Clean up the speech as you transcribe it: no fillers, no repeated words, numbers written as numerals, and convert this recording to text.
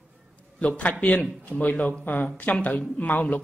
លោកថាច់ពៀនជាមួយលោកខ្ញុំត្រូវមកលោក។